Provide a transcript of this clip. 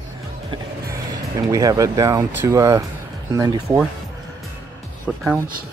And we have it down to 94 foot-pounds.